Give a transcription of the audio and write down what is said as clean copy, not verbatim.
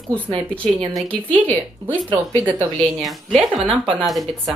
Вкусное печенье на кефире быстрого приготовления. Для этого нам понадобится